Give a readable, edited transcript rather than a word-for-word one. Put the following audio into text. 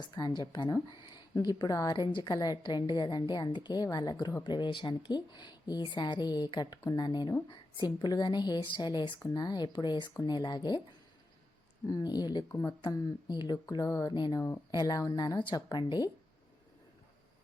వస్తా అని చెప్పాను. ఇంక ఇప్పుడు orange colour trend కదండి, అందుకే వాళ్ళ గృహప్రవేశానికి ఈ శారీ కట్టుకున్నాను నేను. సింపుల్గానే హెయిర్ స్టైల్ వేసుకున్నా, ఎప్పుడు వేసుకునేలాగే. ఈ లుక్ మొత్తం, ఈ లుక్లో నేను ఎలా ఉన్నానో చెప్పండి.